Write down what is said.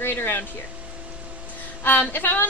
Right around here. If I want